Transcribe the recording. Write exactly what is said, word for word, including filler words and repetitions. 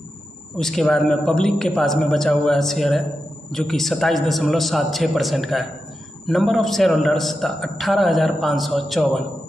उसके बाद में पब्लिक के पास में बचा हुआ शेयर है जो कि सत्ताईस दशमलव सात छः परसेंट का है। Number of share holders अट्ठारह हज़ार पाँच सौ चौवन।